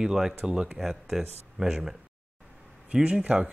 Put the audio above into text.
Like to look at this measurement. FusionCalc.